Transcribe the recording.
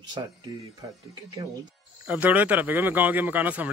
साठी फाटी क्या क्या बोल। अब थोड़े तरफ है मैं गांव के मकानों सामने।